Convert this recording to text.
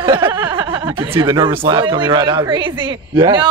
You can see the nervous laugh coming right out of it. Crazy. Yeah.